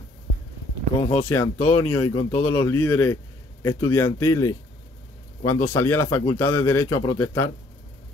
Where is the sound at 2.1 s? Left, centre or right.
Centre.